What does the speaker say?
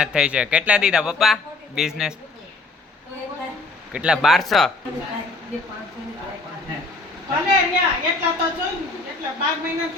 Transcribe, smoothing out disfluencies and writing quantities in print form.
થઈ છે. કેટલા દીધા પપ્પા બિઝનેસ? કેટલા? 1200. ભલે રહ્યા, એટલા તો જોઈ ને, એટલા 12 મહિના.